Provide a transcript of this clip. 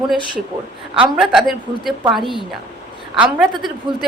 শেকড়। আমরা তাদের ভুলতে পারিই না, আমরা তাদের ভুলতে।